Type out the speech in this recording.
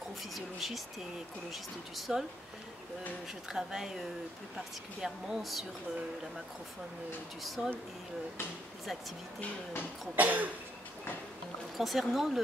Agrophysiologiste et écologiste du sol. Je travaille plus particulièrement sur la macrofaune du sol et les activités microbiennes. Concernant